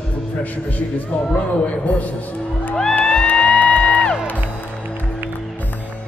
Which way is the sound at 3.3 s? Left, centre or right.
Centre.